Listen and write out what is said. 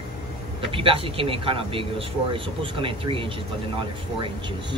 The pea bass came in kind of big. It was 4. It's supposed to come in 3 inches, but then now they're 4 inches.